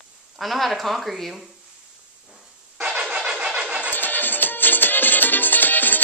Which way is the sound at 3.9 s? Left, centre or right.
Left.